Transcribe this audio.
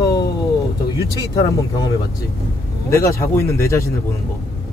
저 유체 이탈 한번 경험해봤지. 내가 자고 있는 내 자신을 보는 거.